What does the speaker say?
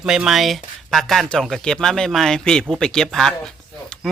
ใหม่ๆผักก้านจ่องก็เก็บมาใหม่ๆพี่ผู้ไปเก็บผัก